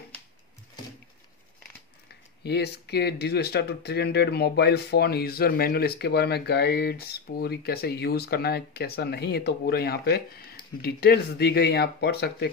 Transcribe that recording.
ये इसके Dizo Strato 300 mobile phone user manual, इसके बारे में गाइड्स पूरी, कैसे यूज़ करना है कैसा नहीं है, तो पूरा यहाँ पे डिटेल्स दी गई है, आप पढ़ सकते हैं।